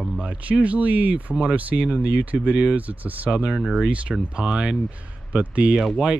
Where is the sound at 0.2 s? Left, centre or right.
Right.